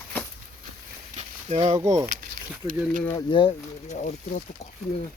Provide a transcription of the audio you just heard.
얘하고 저쪽에 있는 얘 어리더라 또 커지면.